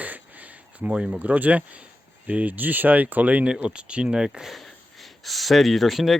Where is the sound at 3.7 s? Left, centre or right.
Right.